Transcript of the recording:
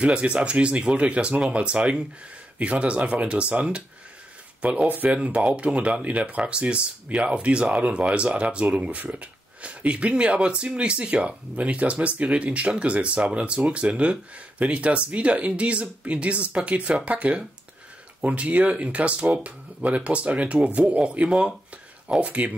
Ich will das jetzt abschließen, ich wollte euch das nur noch mal zeigen. Ich fand das einfach interessant, weil oft werden Behauptungen dann in der Praxis ja auf diese Art und Weise ad absurdum geführt. Ich bin mir aber ziemlich sicher, wenn ich das Messgerät instand gesetzt habe und dann zurücksende, wenn ich das wieder in dieses Paket verpacke und hier in Castrop bei der Postagentur, wo auch immer, aufgeben